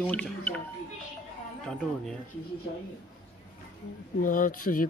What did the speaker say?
跟我讲，讲多少年？我自己。